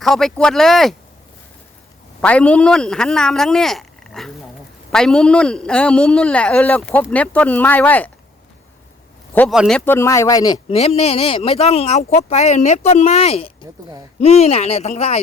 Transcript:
เข้าไปกวดเลย ไปมุมนู่นหันหน้ามาทางนี้ ไปมุมนู่นเออมุมนู่นแหละเออแล้วคบเน็บต้นไม้ไว้ คบเอาเน็บต้นไม้ไว้นี่เน็บนี่นี่ไม่ต้องเอาคบไปเน็บต้นไม้ นี่น่ะเนี่ยทางซ้าย